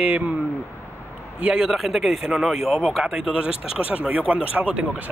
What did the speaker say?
Y hay otra gente que dice: no, no, yo bocata y todas estas cosas, no, yo cuando salgo tengo que